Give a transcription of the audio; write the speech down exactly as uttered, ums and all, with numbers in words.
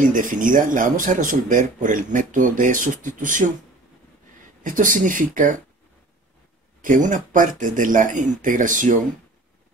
Indefinida la vamos a resolver por el método de sustitución. Esto significa que una parte de la integración